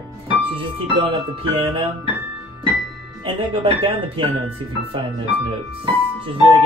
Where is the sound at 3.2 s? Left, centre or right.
Centre.